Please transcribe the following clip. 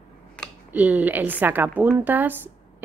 El sacapuntas.